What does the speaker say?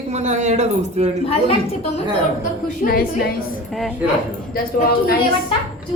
মানে আমি এটা তো বুঝতে পারিনি। ভালো লাগছে তোমার? তোর খুশি হলি তুই? নাইস। হ্যাঁ। সেরা সেরা। Just wow, nice. এবারটা।